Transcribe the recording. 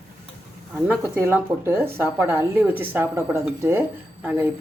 அன்னக்குத்தியெல்லாம் போட்டு சாப்பாடை அள்ளி வச்சு சாப்பிடக்கூடாதுன்ட்டு நாங்கள்.